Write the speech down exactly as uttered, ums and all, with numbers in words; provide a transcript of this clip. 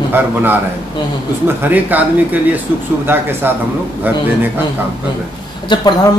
घर बना रहे हैं, उसमें हर एक आदमी के लिए सुख सुविधा के साथ हम लोग घर देने का काम कर रहे हैं। अच्छा, प्रधान।